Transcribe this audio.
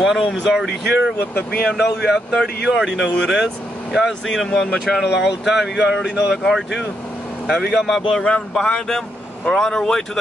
One of them is already here with the BMW F30. You already know who it is. You guys seen him on my channel all the time. You guys already know the car too. And we got my boy Raman behind him. We're on our way to the